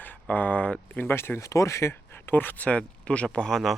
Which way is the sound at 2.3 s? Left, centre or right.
Left.